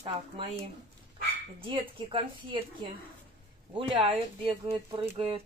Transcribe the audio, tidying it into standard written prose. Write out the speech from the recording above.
Так, мои детки, конфетки гуляют, бегают, прыгают.